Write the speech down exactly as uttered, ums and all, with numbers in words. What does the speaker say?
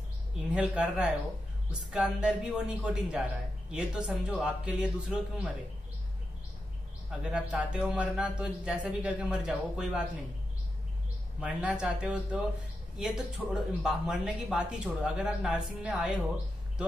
Inhale कर रहा है वो, उसका अंदर भी वो निकोटीन जा रहा है। ये तो समझो, आपके लिए दूसरों क्यों मरे। अगर आप चाहते हो मरना तो जैसे भी करके मर जाओ, वो कोई बात नहीं। मरना चाहते हो तो ये तो छोड़ो, मरने की बात ही छोड़ो। अगर आप नर्सिंग में आए हो तो।